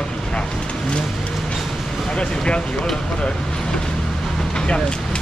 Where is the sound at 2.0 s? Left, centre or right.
Left.